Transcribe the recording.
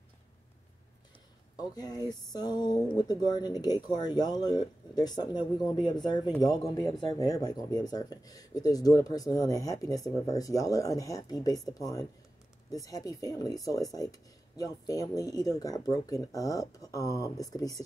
Okay, so with the garden and the gate card, y'all are, there's something that we're going to be observing. Y'all going to be observing. Everybody going to be observing. With this door to personal healing and happiness in reverse, y'all are unhappy based upon this happy family. So it's like y'all family either got broken up. This could be